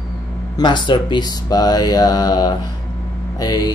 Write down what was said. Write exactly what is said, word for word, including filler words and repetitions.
Masterpiece by uh, I.